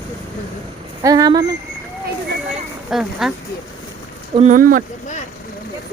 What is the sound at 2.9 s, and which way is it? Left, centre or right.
Speech, centre.